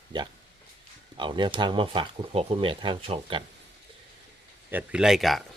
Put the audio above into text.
อยาก เอาแนวทางมาฝากคุณพ่อคุณแม่ทางช่องกัน แอดพิไลกะ